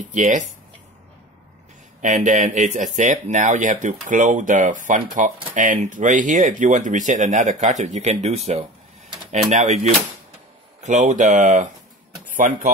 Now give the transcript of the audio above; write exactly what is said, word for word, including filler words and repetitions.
Yes. And then it's accept. Now you have to close the fun card. And right here, if you want to reset another cartridge, you can do so. And now if you close the fun card.